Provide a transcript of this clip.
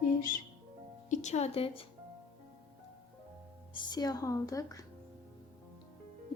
1, 2 adet siyah aldık.